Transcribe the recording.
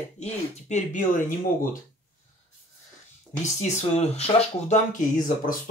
И теперь белые не могут вести свою шашку в дамке из-за